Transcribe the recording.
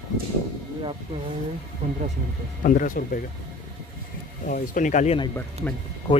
ये आपका है 1500 रुपये। 1500 रुपये का। और इसको निकालिए ना एक बार, मैं खोल।